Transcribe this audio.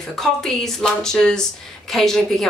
For coffees, lunches, occasionally picking up